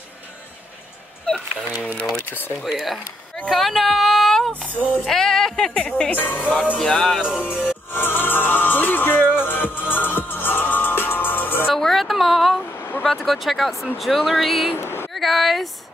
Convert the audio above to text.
I don't even know what to say. Oh yeah. Americano! Hey! Macchiato. Pretty girl. So we're at the mall. We're about to go check out some jewelry. Here, guys.